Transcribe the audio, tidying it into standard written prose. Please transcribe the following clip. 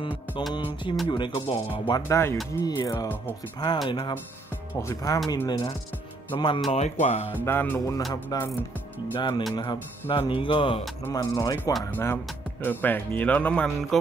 ตรงที่มันอยู่ในกระบอกวัดได้อยู่ที่65เลยนะครับ65 มิลเลยนะ น้ำมันน้อยกว่าด้านนู้นนะครับด้านอีกด้านหนึ่งนะครับด้านนี้ก็น้ำมันน้อยกว่านะครับแปลกดีแล้วน้ำมันก็